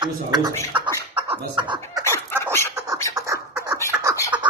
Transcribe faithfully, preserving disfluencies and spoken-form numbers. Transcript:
وسع وسع بس.